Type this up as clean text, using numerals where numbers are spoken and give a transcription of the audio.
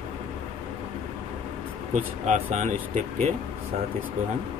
कुछ आसान स्टेप के साथ इसको हम।